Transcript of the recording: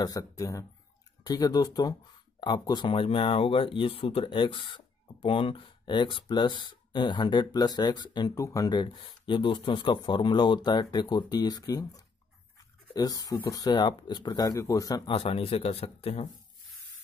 कर सकते हैं। ठीक है दोस्तों, आपको समझ में आया होगा ये सूत्र x upon x plus 100 plus x into 100, ये दोस्तों इसका फॉर्मूला होता है, ट्रिक होती है इसकी। इस सूत्र से आप इस प्रकार के क्वेश्चन आसानी से कर सकते हैं।